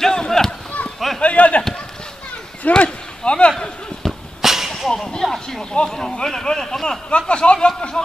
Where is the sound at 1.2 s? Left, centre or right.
Left.